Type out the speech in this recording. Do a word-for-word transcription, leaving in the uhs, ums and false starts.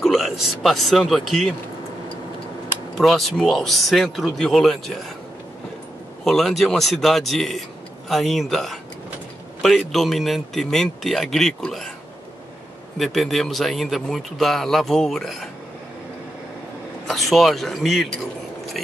Passando aqui próximo ao centro de Rolândia. Rolândia é uma cidade ainda predominantemente agrícola. Dependemos ainda muito da lavoura, da soja, milho,